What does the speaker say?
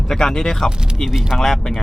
จากการที่ได้ขับ EV ครั้งแรกเป็นไง?